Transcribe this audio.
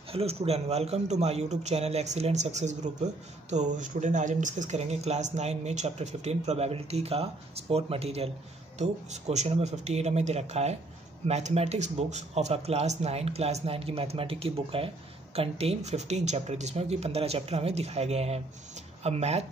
Hello student, welcome to my YouTube channel Excellent Success Group. तो student आज हम discuss करेंगे क्लास 9 में चैप्टर 15 प्रोबेबिलिटी का स्पोर्ट मटेरियल। तो क्वेश्चन नंबर 58 हमें दे रखा है, mathematics books of a class 9, class 9 की मैथमेटिक्स की बुक है, कंटेन 15 चैप्टर, जिसमें कि 15 चैप्टर हमें दिखाए गए हैं। अब मैथ